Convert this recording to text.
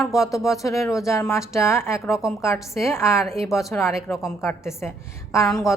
গত বছরের রোজার মাসটা একরকম কাটছে আর এবছর আরেক রকম কাটতেছে। কারণ গত